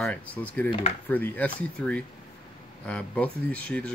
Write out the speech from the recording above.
Alright, so let's get into it. For the ESEE-3, both of these sheaths